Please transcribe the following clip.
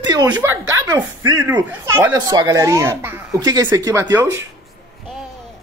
Deus, devagar, meu filho. Olha só, galerinha. O que que é esse aqui, Matheus?